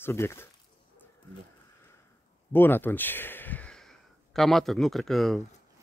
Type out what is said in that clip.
Subiect. Da. Bun, atunci. Cam atât. Nu cred că.